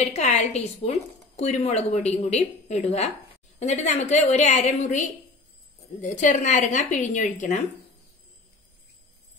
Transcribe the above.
ഒരു 1/4 ടീസ്പൂൺ കുരുമുളക് പൊടിയും കൂടി ഇടുക. എന്നിട്ട് നമുക്ക് ഒരു അരമുറി ചെറുനാരങ്ങ പിഴിഞ്ഞൊഴിക്കണം.